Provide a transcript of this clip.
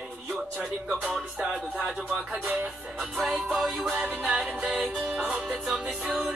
옷차림과 머리 스타일도 다 정확하게. I pray for you every night and day. I hope that someday soon.